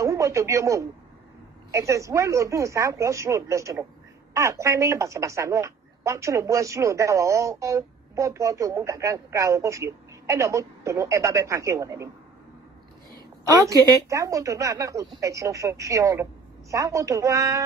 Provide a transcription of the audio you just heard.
Moto bi mu o. It is when oduu saa cross road no so no a kwan no yɛ basabasa no a wato no bo slow down a ɔbɔ pothole mu nkakra nkakra a ɔkɔ fie, ɛna moto no ɛba bɛpark wɔ n'anim. Saa moto no a na odi akyi no fo fie hɔ no, saa moto no ara.